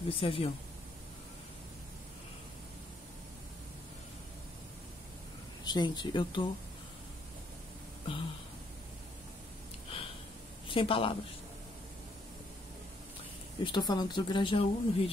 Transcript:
Esse avião. Gente, eu tô sem palavras. Eu estou falando do Grajaú, no Rio de